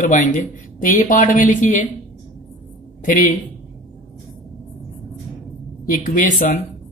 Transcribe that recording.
करवाएंगे। तो ये पार्ट में लिखिए 3 इक्वेशन।